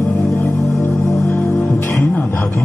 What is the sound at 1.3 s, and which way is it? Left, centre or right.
Music, left.